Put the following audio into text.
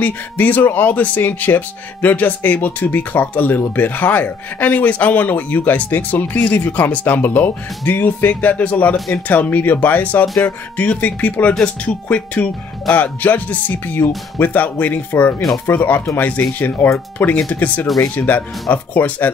These are all the same chips, they're just able to be clocked a little bit higher. Anyways, I want to know what you guys think, so please leave your comments down below. Do you think that there's a lot of Intel media bias out there? Do you think people are just too quick to judge the CPU without waiting for, you know, further optimization or putting into consideration that, of course, at